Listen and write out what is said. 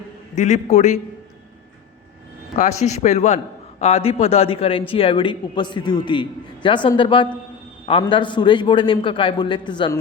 दिलीप कोळी, आशिष पेलवान आदी पदाधिकाऱ्यांची यावेळी उपस्थिती होती. या संदर्भात आमदार सुरेश भोळे नेमकं काय बोलले ते जाणून.